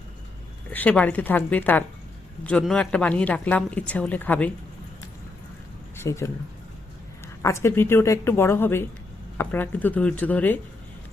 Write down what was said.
সে বাড়িতে থাকবে, তার জন্য একটা বানিয়ে রাখলাম, ইচ্ছা হলে খাবে, সেই জন্য। আজকের ভিডিওটা একটু বড় হবে, আপনারা কিন্তু ধৈর্য ধরে।